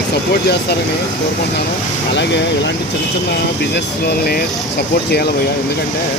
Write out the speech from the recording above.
Support చేస్తారని కోరుకుంటున్నాను. అలాగే ఇలాంటి చిన్న చిన్న బిజినెస్ వాళ్ళని సపోర్ట్ చేయాలి భయ్యా, ఎందుకంటే.